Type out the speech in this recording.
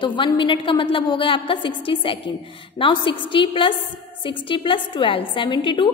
तो 1 मिनट का मतलब हो गया आपका 60 second. Now 60 plus 60 plus 12 72।